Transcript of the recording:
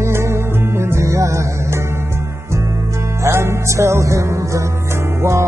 Him in the eye and tell him that you are.